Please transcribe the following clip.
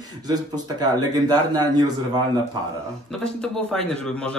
Że to jest po prostu taka legendarna, nierozerwalna para. No właśnie to było fajne, żeby można